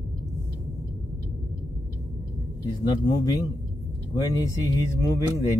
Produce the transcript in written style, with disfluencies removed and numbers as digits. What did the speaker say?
He's not moving. When he see he's moving, then